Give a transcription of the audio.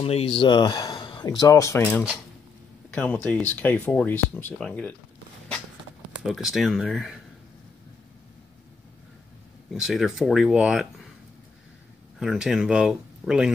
On these exhaust fans that come with these K40s, let me see if I can get it focused in there. You can see they're 40 watt, 110 volt. Really